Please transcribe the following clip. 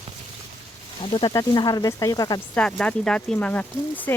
Adu tatta ti na-harvest tayo, kakabsat. Dati-dati mga 15.